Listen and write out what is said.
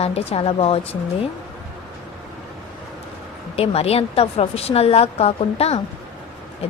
అంటే చాలా బాగా వచ్చింది. అంటే మరీ అంత ప్రొఫెషనల్ లాగా కాకుండా.